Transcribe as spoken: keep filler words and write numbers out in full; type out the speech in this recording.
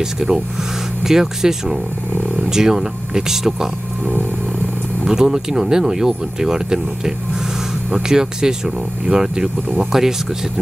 ですけど、旧約聖書の重要な歴史とか、あのブドウの木の根の養分と言われているので、まあ、旧約聖書の言われていることを分かりやすく説明。